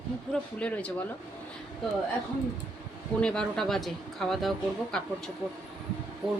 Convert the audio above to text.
মুখ পুরো ফুলে রয়েছে বলো। তো এখন 11:45 বাজে, খাওয়া দাওয়া করবো, কাপড় চোপড় পরবো।